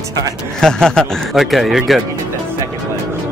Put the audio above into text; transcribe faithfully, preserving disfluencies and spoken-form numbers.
Time. Okay, you're good. Hit that second ledge.